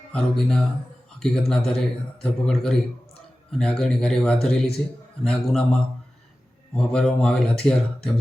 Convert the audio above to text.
આરોપીના હકીકતના આધારે ધરપકડ કરી અને આગળની કાર્યવાહી હાથ ધરેલી છે અને આ ગુનામાં વાપરવામાં આવેલ હથિયાર તેમજ